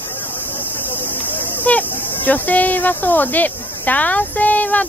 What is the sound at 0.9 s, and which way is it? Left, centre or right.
Speech, left.